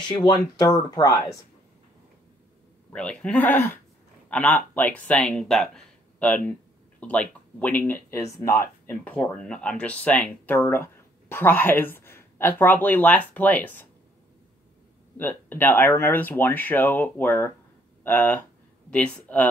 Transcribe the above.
She won third prize. Really? I'm not, like, saying that, like, winning is not important. I'm just saying third prize, that's probably last place. Now, I remember this one show where, this,